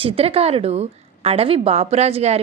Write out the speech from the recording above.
చిత్రకారుడు అడవి బాపురాజు గారి.